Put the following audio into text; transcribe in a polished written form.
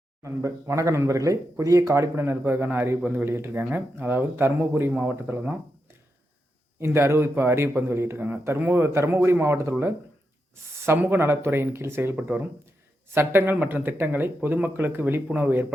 வணக்கம் நண்பர்களே, புதிய காலிப்பணியிடம் நிரப்புவதற்கான அறிவிப்பு வந்து வெளியிட்டிருக்காங்க. அதாவது தருமபுரி மாவட்டத்தில் தான் இந்த அறிவிப்பு வந்து வெளியிட்டிருக்காங்க. தருமபுரி மாவட்டத்தில் உள்ள சமூக நலத்துறையின் கீழ் செயல்பட்டு வரும் சட்டங்கள் மற்றும் திட்டங்களை பொதுமக்களுக்கு விழிப்புணர்வு.